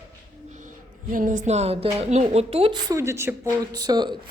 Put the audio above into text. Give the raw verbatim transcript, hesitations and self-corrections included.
Я не знаю, де. Ну, отут, судячи по цьо-